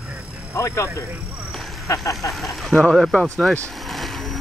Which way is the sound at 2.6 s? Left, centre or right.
Centre.